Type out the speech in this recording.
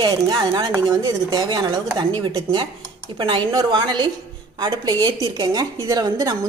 ஆயிருங்க. அதனால் நீங்கள் வந்து இதுக்கு தேவையான அளவுக்கு தண்ணி விட்டுக்குங்க. இப்போ நான் இன்னொரு வாணலி அடுப்பில் ஏற்றிருக்கேங்க. இதில் வந்து நான்